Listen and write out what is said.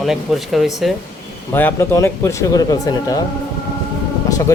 অনেক পরিষ্কার হয়েছে। ভাই, আপনি তো অনেক পরিষ্কার করে ফেলছেন এটা। আশা করি।